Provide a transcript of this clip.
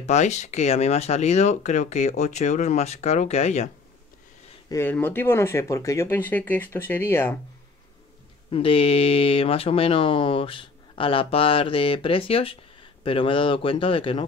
Sepáis que a mí me ha salido creo que 8 euros más caro que a ella. El motivo no sé, porque yo pensé que esto sería de más o menos a la par de precios, pero me he dado cuenta de que no.